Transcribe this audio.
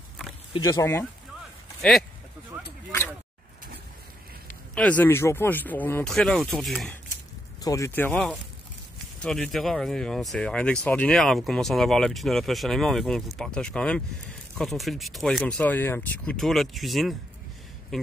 C'est déjà sur moins. Eh, les amis, je vous reprends juste pour vous montrer là autour du terroir. Autour du terroir, c'est rien d'extraordinaire, hein, vous commencez à en avoir l'habitude à la pêche à l'aimant, mais bon, on vous partage quand même. Quand on fait des petites trouvailles comme ça, il y a un petit couteau là de cuisine. Une